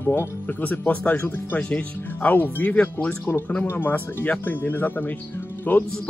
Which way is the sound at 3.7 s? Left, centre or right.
Left.